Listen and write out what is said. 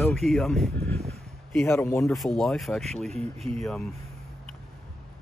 He had a wonderful life, actually. He